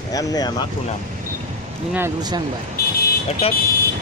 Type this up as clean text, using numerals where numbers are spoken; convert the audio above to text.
એમ નહીં, આમ આખું નામ? ઇનાયત હુસેનભાઈ. અટક?